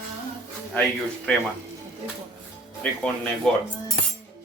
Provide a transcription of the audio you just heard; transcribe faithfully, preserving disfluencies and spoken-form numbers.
આવી ગયું ટ્રેમાં, ત્રિકોણ ને ગોળ.